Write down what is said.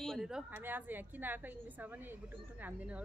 हामी आज यहाँ किन आएको, इङ्ग्लिसमा पनि बुटुङ बुटुङ हानिदिनु होला।